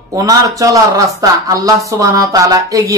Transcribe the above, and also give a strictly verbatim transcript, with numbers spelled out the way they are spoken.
ওনার চলার রাস্তা আল্লাহ সুবহানাহু ওয়া তাআলা এগিয়ে।